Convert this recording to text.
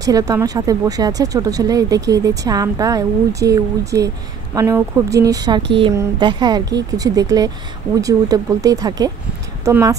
ছেলে তো আমার সাথে বসে আছে, ছোট ছেলে, দেখিয়ে দিচ্ছে আমটা, উই যে উই যে, মানে ও খুব জিনিস আর কি দেখায় আর কি, কিছু দেখলে উই যে উইটা বলতেই থাকে। তো মাছ।